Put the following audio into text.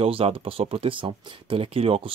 É usado para sua proteção. Então ele é aquele óculos.